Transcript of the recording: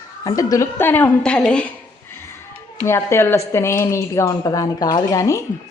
అంటే దులుపుతానే ఉంటాలే, మీ అత్తయ్య వాళ్ళు వస్తేనే నీట్గా ఉంటుందా అని కాదు, కానీ.